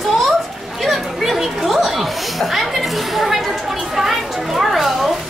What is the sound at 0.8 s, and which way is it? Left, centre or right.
Speech, centre.